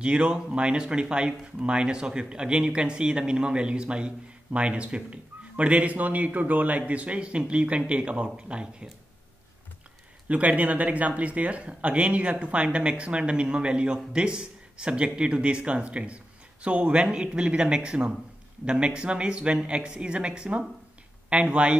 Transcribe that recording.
0, minus 25, minus of 50. Again you can see the minimum value is my minus 50. But there is no need to draw like this way. Simply you can take about like here. Look at the another example is there. Again you have to find the maximum and the minimum value of this subjected to these constraints. So when it will be the maximum? The maximum is when x is a maximum and y